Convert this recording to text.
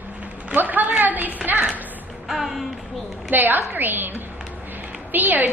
What color are these snacks? Green. They are green. Theo,